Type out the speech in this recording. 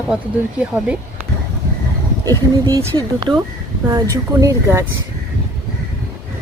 কতদূর কি হবে। এখানে দিয়েছি দুটো ঝুকুনির গাছ।